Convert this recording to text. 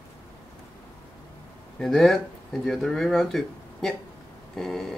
And then, and the other way around too. Yeah.